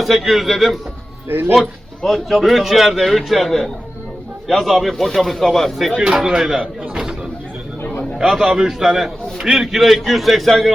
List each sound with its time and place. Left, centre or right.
0.0 s a man's voice: centre
1.3 s speech: right
2.0 s speech: centre
2.3 s a man's voice: centre
6.6 s a sound: centre
8.2 s a man's voice: centre